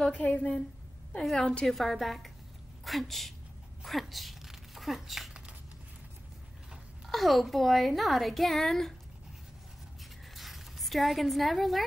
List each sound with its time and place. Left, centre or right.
0.0 s a woman's voice: centre
1.7 s a woman's voice: centre
7.1 s a woman's voice: centre
10.3 s a sound: centre